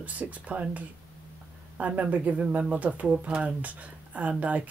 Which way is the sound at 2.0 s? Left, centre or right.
Right.